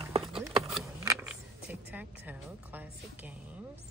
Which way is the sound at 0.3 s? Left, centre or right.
Centre.